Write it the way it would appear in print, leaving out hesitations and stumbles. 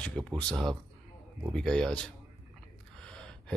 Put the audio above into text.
कपूर साहब, वो भी गए आज।